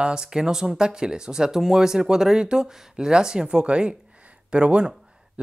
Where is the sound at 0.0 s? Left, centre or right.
Centre.